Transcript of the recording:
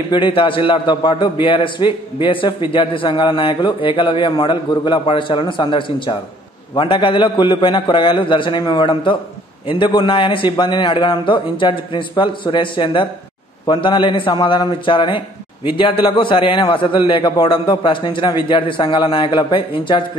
Deputy తహసీల్దార్తో పాటు BRSV, BSF విద్యార్థి సంఘాల నాయకులు ఏకలవ్య మోడల్ గురుకుల పాఠశాలను సందర్శించారు. వంటగదిలో కుళ్ళిపోయిన కూరగాయలు దర్శనమివ్వడంతో ఎందుకు ఉన్నాయని సిబ్బందిని అడగడంతో ఇన్ఛార్జ్ ప్రిన్సిపల్ సురేష్ చందర్ పొంతనలేని సమాధానం ఇచ్చారని, విద్యార్థులకు సరియైన వసతులు లేకపోవడంతో ప్రశ్నించిన విద్యార్థి సంఘాల నాయకులపై ఇన్ఛార్జ్.